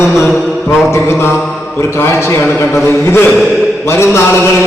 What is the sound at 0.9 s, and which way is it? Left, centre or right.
A man's voice, left.